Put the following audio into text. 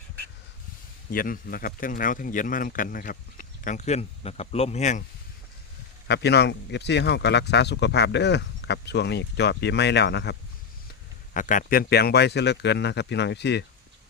เย็นนะครับทั้งหนาวทั้งเย็นมานำกันนะครับกลางคืนนะครับลมแห้ง ครับพี่น้อง FC เฮาก็รักษาสุขภาพเด้อครับช่วงนี้จ่อปีใหม่แล้วนะครับ อากาศเปลี่ยนแปลงบ่อยเสียเหลือเกินนะครับ พี่น้อง FC